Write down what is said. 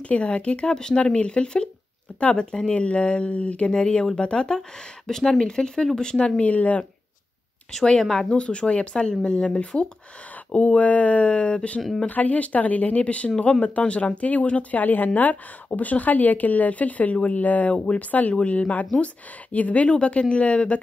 ثلاثة هكاكا باش نرمي الفلفل. طابت لهنا القناريه والبطاطا، باش نرمي الفلفل وباش نرمي شوية معدنوس وشوية بصل من الفوق، وباش ما نخليهاش تغلي لهنا، باش نغم الطنجره نتاعي ونطفي عليها النار، وباش نخلي الفلفل والبصل والمعدنوس يذبلوا.